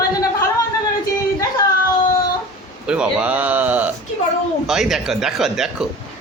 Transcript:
তোমার জন্য ভালো মন্দ করেছি, দেখাও। ওরে বাবা, কি গরম। ওই দেখো দেখো দেখো।